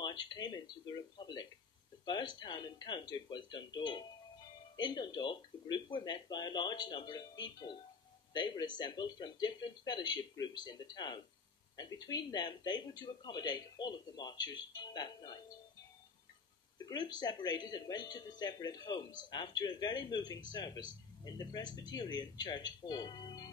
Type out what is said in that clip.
March came into the Republic, the first town encountered was Dundalk. In Dundalk, the group were met by a large number of people. They were assembled from different fellowship groups in the town, and between them they were to accommodate all of the marchers that night. The group separated and went to the separate homes after a very moving service in the Presbyterian Church Hall.